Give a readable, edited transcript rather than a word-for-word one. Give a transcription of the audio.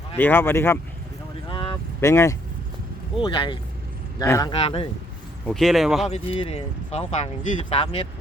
ดีครับสวัสดีครับ สวัสดีครับสวัสดีครับ เป็นไง โอ้ใหญ่ใหญ่อลังการเลย โอเคเลยวะ ก็พิธีนี่สองฝั่ง23 เมตร